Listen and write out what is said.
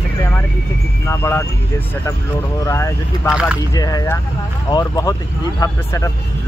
सकते हैं हमारे पीछे कितना बड़ा DJ setup load हो रहा है, जो कि बाबा डीजे है यार, और बहुत ही भव्य सेटअप।